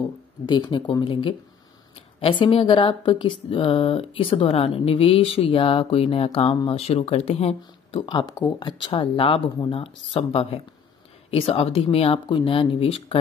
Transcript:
देखने को मिलेंगे। ऐसे में अगर आप इस दौरान निवेश या कोई नया काम शुरू करते हैं तो आपको अच्छा लाभ होना संभव है। इस अवधि में आप कोई नया निवेश कर